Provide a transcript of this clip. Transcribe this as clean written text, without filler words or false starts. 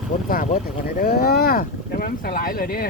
ฝนฟ้าเบิดแต่ก่อนเด้อ แต่ว่ามันสลายเลยเด้